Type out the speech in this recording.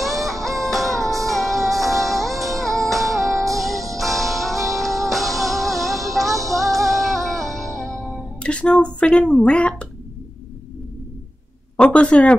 There's no friggin' rap. Or was there a